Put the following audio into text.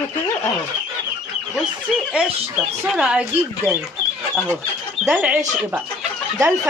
كده اهو. بصي قشطه بسرعة جدا اهو. ده العشق بقى، ده.